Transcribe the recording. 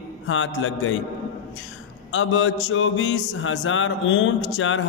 हाथ लग गई। अब 24,000 ऊँट, 4।